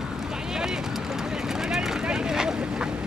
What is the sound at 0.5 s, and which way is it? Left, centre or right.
Vehicle, centre.